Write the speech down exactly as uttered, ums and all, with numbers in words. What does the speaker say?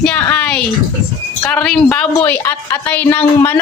Niya ay karning baboy at atay ng manok.